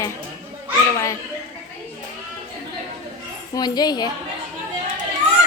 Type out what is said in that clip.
પૂર્વા phone જોઈ હે.